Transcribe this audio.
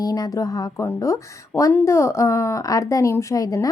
ಏನಾದರೂ ಹಾಕ್ಕೊಂಡು ಒಂದು ಅರ್ಧ ನಿಮಿಷ ಇದನ್ನು.